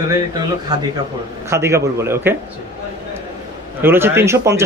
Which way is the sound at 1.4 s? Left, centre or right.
Centre.